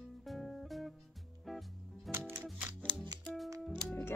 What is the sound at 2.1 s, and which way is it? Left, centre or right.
Music, centre.